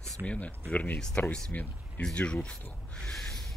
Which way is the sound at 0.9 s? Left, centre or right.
Centre.